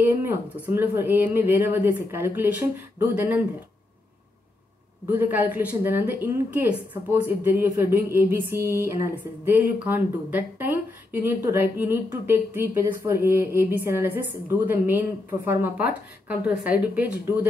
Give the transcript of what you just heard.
AMA also. Similar for AMA, wherever there is a calculation, do then and there. Do the calculation then and there. In case, suppose if you're doing ABC analysis, there you can't do. That time you need to write, you need to take 3 pages for ABC analysis, do the main proforma part, come to the side page, do the